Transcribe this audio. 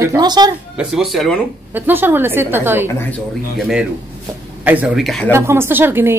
12. بس بصي ألوانه. 12 ولا 6؟ طيب أنا عايز اوريكي جماله، عايز اوريكي حلاوته. ده ب 15 جنيه.